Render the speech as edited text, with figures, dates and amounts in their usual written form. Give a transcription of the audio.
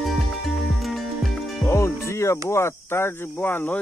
Bom dia, boa tarde, boa noite.